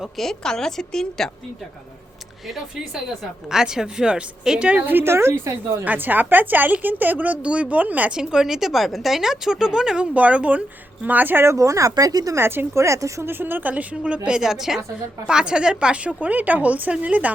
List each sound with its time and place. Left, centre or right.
0.2 s a woman's voice: centre
3.5 s speech: centre
4.9 s a woman's voice: right
5.1 s a woman's voice: right
5.8 s speech: right
8.1 s speech: centre
10.2 s speech: right
11.0 s speech: right
11.4 s speech: right
12.4 s a woman's voice: right
12.7 s speech: right
13.2 s speech: right
13.9 s speech: right